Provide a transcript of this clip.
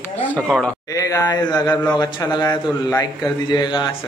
सकौड़ा। Hey guys, अगर blog अच्छा लगा है तो लाइक कर दीजिएगा।